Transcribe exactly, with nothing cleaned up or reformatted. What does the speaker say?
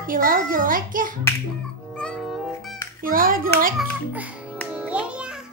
Hilal jelek ya? Hilal jelek. Iya ya.